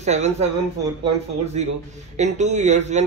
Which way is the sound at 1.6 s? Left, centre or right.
Right.